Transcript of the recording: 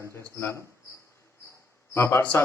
పనిచేస్తున్నాను. మా పాఠశాల.